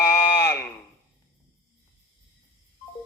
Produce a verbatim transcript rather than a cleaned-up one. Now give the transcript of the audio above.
าน